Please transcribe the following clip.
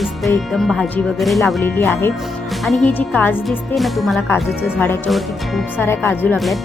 दिसतं एकदम, भाजी वगैरे लावलेली आहे. आणि ही जी काज दिसते ना तुम्हाला, काजूचं झाड, याच्यावरती खूप साऱ्या काजू लागल्यात.